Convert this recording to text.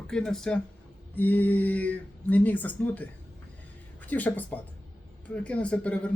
Прокинувся і не міг заснути. Хотів ще поспати. Прокинувся, перевернувся.